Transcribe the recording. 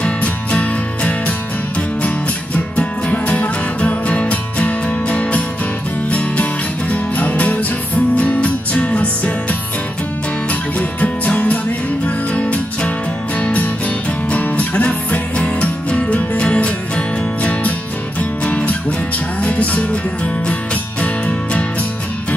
The book about my love. I was a fool to myself, the way I kept on running round, and I felt a little better when I tried to settle down.